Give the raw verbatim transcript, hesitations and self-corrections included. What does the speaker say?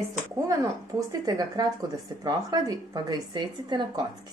Meso kuvano, pustite ga kratko da se prohladi, pa ga isecite na kockice.